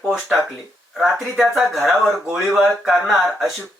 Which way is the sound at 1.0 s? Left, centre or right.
Centre.